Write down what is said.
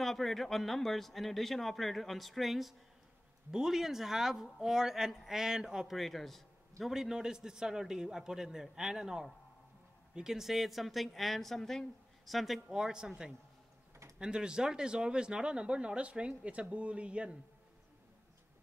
Operator on numbers and addition operator on strings. Booleans have or and operators. Nobody noticed this subtlety I put in there, and and or. You can say it's something and something, something or something. And the result is always not a number, not a string, it's a Boolean.